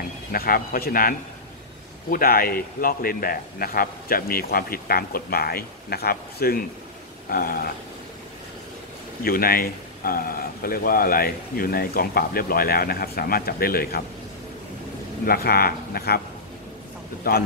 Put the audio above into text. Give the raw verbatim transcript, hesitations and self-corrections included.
นะครับ เพราะฉะนั้น ผู้ใดลอกเลียนแบบนะครับ จะมีความผิดตามกฎหมายนะครับ ซึ่ง อา อยู่ใน เขาเรียกว่าอะไรอยู่ในกองปราบเรียบร้อยแล้วนะครับ สามารถจับได้เลยครับ ราคานะครับ ตอน